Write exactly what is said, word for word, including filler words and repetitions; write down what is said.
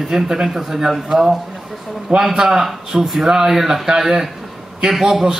Suficientemente señalizado, cuánta suciedad hay en las calles, qué poco.